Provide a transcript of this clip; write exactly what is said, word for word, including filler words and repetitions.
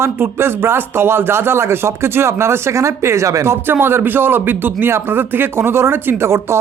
Toothpaste, brush, towel যা যা লাগে সবকিছুই আপনারা সেখানে পেয়ে যাবেন। সবচেয়ে মজার বিষয় হলো, বিদ্যুৎ নিয়ে আপনাদের থেকে কোনো ধরনের চিন্তা করতে হবে।